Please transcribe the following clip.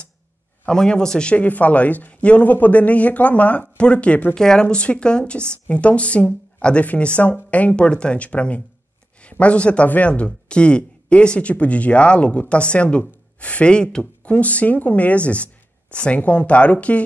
Amanhã você chega e fala isso e eu não vou poder nem reclamar. Por quê? Porque éramos ficantes. Então sim, a definição é importante para mim. Mas você está vendo que esse tipo de diálogo está sendo feito com 5 meses, sem contar o que